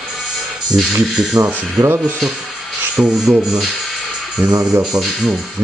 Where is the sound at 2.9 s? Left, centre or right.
Centre.